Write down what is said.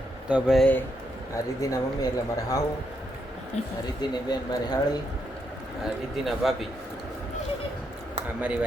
તો ભાઈ, આ રિધિના મમ્મી એટલે મારે હાહુ, આ રિધિની બેન મારી હાળી, આ રિધિના ભાભી, આ મારી.